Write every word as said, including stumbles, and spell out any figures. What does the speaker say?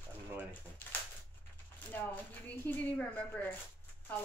I don't know anything. No, he he didn't even remember how.